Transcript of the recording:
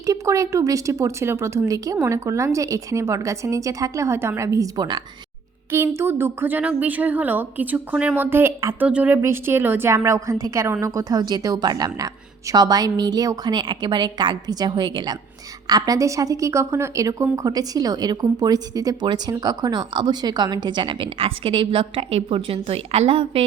টিপ করে একটু বৃষ্টি পড়ছিল প্রথম দিকে, মনে করলাম যে এখানে বটগাছের নিচে থাকলে হয়তো আমরা ভিজবো না। কিন্তু দুঃখজনক বিষয় হলো কিছুক্ষণের মধ্যে এত জোরে বৃষ্টি এলো যে আমরা ওখান থেকে আর অন্য কোথাও যেতেও পারলাম না। সবাই মিলে ওখানে একেবারে কাক ভেজা হয়ে গেলাম। আপনাদের সাথে কি কখনো এরকম ঘটেছিল? এরকম পরিস্থিতিতে পড়েছেন কখনো? অবশ্যই কমেন্টে জানাবেন। আজকের এই ব্লগটা এই পর্যন্তই। আল্লাহ হাফেজ।